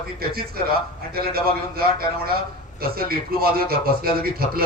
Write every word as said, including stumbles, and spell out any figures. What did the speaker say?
ती त्याचीच करा आणि त्याला डबा घेऊन जा आणि त्यांना म्हणा, कसं लेकरू माझं बसल्या जागी थकलं.